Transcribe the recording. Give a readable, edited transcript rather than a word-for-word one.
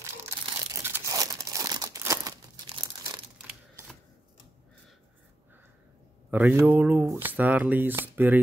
Riolu Starly Spirit.